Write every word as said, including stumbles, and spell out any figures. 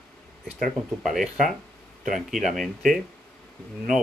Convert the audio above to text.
Estar con tu pareja tranquilamente, no.